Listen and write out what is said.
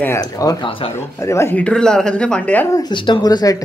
और कहाँ से आ रहे हो? अरे भाई हीटर ला रखा है तूने पांडे यार, सिस्टम पूरा सेट।